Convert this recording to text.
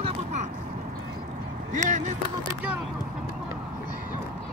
Bien, eso es lo que quiero.